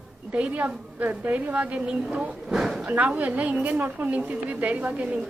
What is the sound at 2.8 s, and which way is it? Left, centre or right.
A woman's voice, right.